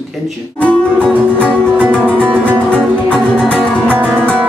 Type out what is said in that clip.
Tension.